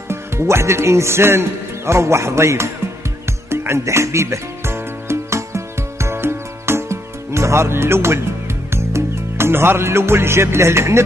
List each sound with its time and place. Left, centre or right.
0.1 s speech: right
3.3 s music: right